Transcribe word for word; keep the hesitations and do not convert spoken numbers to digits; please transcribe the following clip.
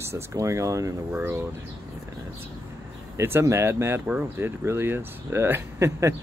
That's going on in the world. It's, it's a mad, mad world. It really is.